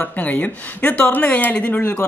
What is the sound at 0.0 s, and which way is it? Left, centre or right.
Speech, left.